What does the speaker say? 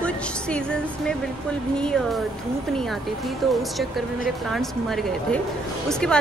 कुछ सीजन्स में बिल्कुल भी धूप नहीं आती थी, तो उस चक्कर में मेरे प्लांट्स मर गए थे। उसके बाद।